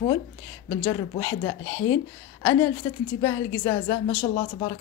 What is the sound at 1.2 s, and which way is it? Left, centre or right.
A woman's voice, centre.